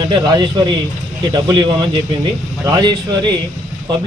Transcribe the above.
అంటే రాజేశ్వరికి డబ్బులు ఇవ్వమని చెప్పింది. రాజేశ్వరి.